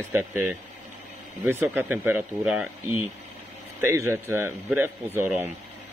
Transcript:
Niestety wysoka temperatura i w tej rzece, wbrew pozorom,